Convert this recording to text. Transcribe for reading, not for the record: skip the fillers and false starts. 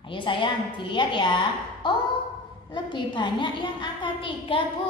Ayo sayang, dilihat ya. Oh, lebih banyak yang angka 3, Bu.